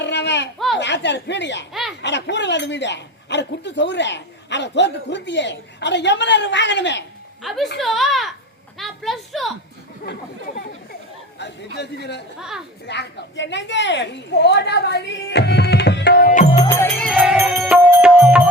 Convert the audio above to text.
அவன் ஆச்சார பீடியா, அட கூறவாத வீடு, அட குட்டு சவுற, அட சோத்து குருத்தியே, அட எமனாரு வாகனமே. அபிஷோ, நான் பிளஸ் 2. அது செஞ்சு வச்சுக்கிறேன். சரி, ஆகட்டும். என்னங்க போன வழி.